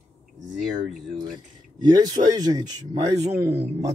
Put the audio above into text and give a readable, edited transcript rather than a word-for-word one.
Sehr gut. E é isso aí, gente. Mais uma.